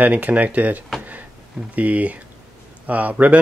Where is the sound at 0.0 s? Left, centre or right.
Right.